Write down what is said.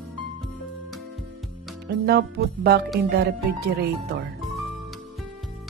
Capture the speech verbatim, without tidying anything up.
And now put back in the refrigerator.